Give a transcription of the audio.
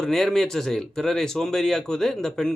ஒரு நேர்மையற்ற செயல். பிறரை சோம்பேறியாக்குவது இந்த பெண்கள்.